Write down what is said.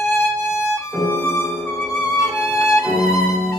(no speech)